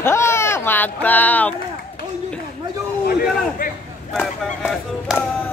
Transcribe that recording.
Mantap. Maju jalan.